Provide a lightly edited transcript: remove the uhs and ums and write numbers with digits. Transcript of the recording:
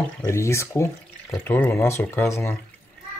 риску, который у нас указана.